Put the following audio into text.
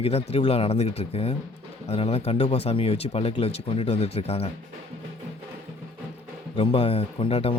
இங்கே தான் திருவிழா நடந்துக்கிட்டு இருக்கு. அதனால தான் கண்டோபா சாமியை வச்சு பல்லக்கில் வச்சு கொண்டுட்டு வந்துட்டு இருக்காங்க. ரொம்ப கொண்டாட்டமாக.